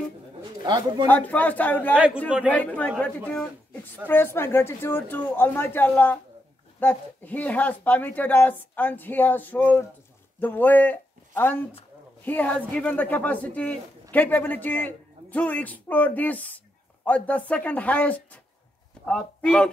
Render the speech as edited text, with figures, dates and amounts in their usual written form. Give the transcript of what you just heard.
Good morning. At first, I would like to great my gratitude, express my gratitude to Almighty Allah that He has permitted us and He has showed the way and He has given the capacity, capability to explore this, the second highest peak.